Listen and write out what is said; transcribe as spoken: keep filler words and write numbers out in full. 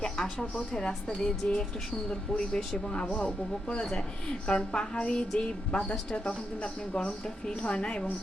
আসার পথে রাস্তা দিয়ে যে একটা সুন্দর পরিবেশ এবং আবহাওয়া উপভোগ করা যায়, কারণ পাহাড়ি যেই বাতাসটা তখন কিন্তু আপনি গরমটা ফিল হয় না এবং।